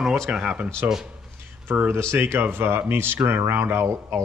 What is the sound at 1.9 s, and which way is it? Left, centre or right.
Speech, right.